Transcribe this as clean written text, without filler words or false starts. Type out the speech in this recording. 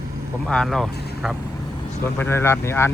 ผมอ่านแล้วครับสวนพญารัตน์นี่อ่าน